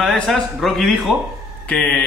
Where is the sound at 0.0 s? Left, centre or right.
Centre.